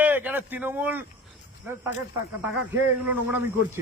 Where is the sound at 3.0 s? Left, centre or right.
Centre.